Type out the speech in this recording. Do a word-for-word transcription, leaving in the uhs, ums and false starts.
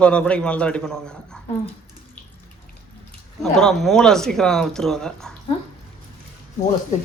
பதினோரு மணிக்கு மேலே தான் ரெடி பண்ணுவாங்க. அப்புறம் மூளை சீக்கிரம் விற்றுருவாங்க. மூளை.